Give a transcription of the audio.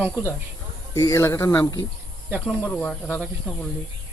শঙ্কু দাস। এই এলাকাটার নাম কি? 1 নম্বর ওয়ার্ড, রাধাকৃষ্ণ পল্লী।